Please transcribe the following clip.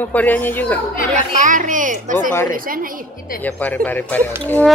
Parianya juga? Pare, bahasa Indonesianya itu. Ya, pare, pare, pare. Oke.